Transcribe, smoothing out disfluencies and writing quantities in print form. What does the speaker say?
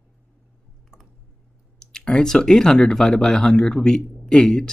All right, so 800 divided by 100 would be 8.